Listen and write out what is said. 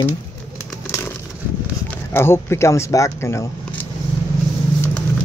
I hope he comes back.